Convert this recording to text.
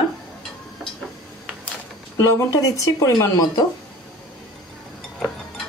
লবণটা দিচ্ছি পরিমাণ মতো।